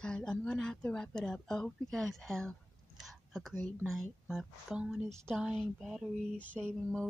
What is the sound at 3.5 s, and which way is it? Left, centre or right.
Speech, centre.